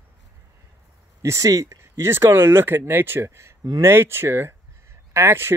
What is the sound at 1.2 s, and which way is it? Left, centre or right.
Speech, right.